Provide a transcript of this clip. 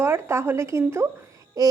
তাহলে কিন্তু।